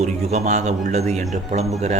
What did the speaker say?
ஒரு யுகமாக உள்ளது என்று புலம்புகிறார்.